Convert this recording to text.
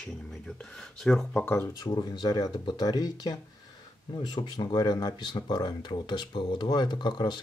Идет. Сверху показывается уровень заряда батарейки. Ну и, собственно говоря, написаны параметры. Вот SPO2 это как раз.